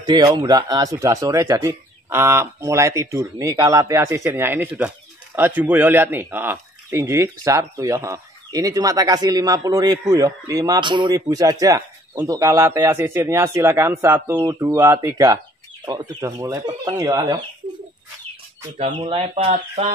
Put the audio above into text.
Ya, sudah sore jadi mulai tidur. Nih kalatea sisirnya ini sudah jumbo ya, lihat nih. Tinggi besar tuh ya. Ini cuma tak kasih 50.000 ya, 50.000 saja untuk kalatea sisirnya. Silakan 1 2 3. Oh, sudah mulai peteng ya Al ya. Sudah mulai peteng.